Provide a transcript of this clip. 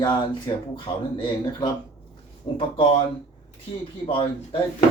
ยานเสือภูเขานั่นเองนะครับ อุปกรณ์ที่พี่บอยได้เตรียม